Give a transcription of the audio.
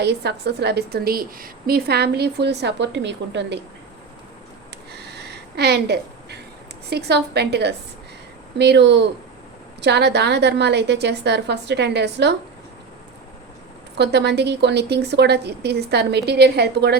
Success లభిస్తుంది. మీ family full support మీకు ఉంటుంది. And six of pentacles, మీరు చాలా దాన ధర్మాలు అయితే చేస్తారు ఫస్ట్ 10 డేస్లో. కొంతమందికి కొన్ని థింగ్స్ కూడా తీసిస్తారు, మెటీరియల్ హెల్ప్ కూడా.